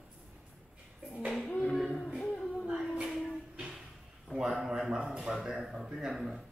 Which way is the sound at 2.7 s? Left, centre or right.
Centre.